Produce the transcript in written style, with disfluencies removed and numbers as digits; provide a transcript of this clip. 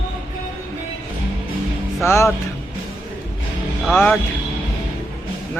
7, 8.